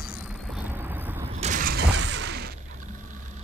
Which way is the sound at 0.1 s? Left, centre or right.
Centre.